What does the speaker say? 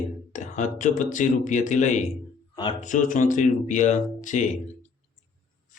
તે 725 રૂપિયાથી લઈ 834 રૂપિયા છે.